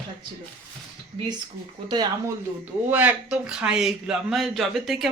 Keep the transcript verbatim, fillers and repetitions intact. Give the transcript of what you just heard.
খাচ্ছিল বিস্কুট, কোথায় আমুল দুধ, ও একদম খায় এইগুলো। আমার যবে থেকে।